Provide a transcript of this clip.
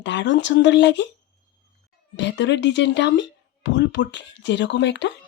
দারুণ সুন্দর লাগে। ভেতরের ডিজাইনটা আমি ফুল ফুটলে যেরকম একটা।